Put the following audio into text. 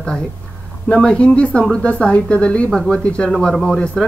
है. ನಮ್ಮ ಹಿಂದಿ ಸಮೃದ್ಧ ಸಾಹಿತ್ಯದಲ್ಲಿ ಭಗವತಿ ಚರಣ್ ವರ್ಮ ಅವರ ಹೆಸರನ್ನು.